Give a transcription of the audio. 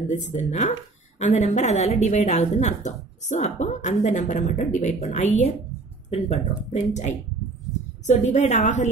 இருந்துச்சுன்னா அந்த நம்பர் அதால் டிவைட் ஆகுதுன்னு அர்த்தம். ஸோ அப்போ அந்த நம்பரை மட்டும் டிவைட் பண்ணும். ஐயை பிரிண்ட் பண்ணுறோம், பிரிண்ட் ஐ. ஸோ டிவைட் ஆகலை.